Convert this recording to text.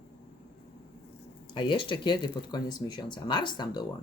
A jeszcze kiedy pod koniec miesiąca Mars tam dołączy,